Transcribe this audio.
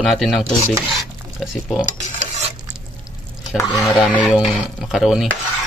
Natin ng tubig kasi po masyadong marami yung macaroni.